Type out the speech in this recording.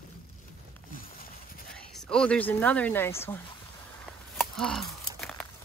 Nice. Oh, there's another nice one. Oh.